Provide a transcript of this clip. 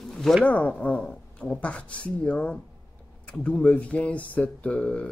Voilà en partie, hein, d'où me vient cette